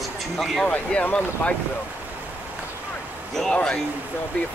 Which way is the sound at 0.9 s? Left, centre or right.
Centre.